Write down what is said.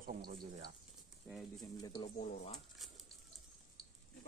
Kosong ro jârèya. Sè di sini 30 ro.